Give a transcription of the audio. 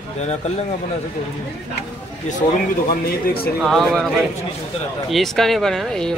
देना कर लेंगे अपन, ऐसे थोड़ी नहीं। ये शोरूम की दुकान नहीं है तो एक सरी हाँ, बराबर। कुछ नहीं होता रहता है। ये इसका नहीं बना ना ये।